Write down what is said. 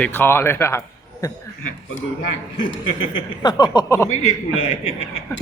ติดคอเลยล่ะ คนดูช่าง มึงไม่เรียกกูเลย